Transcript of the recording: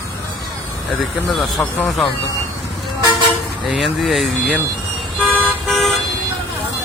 এদিকে না সবসময় শান্ত। এই দিয়ে এই।